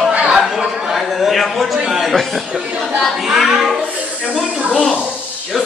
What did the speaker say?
É amor demais, né? É amor demais. E é muito bom. Eu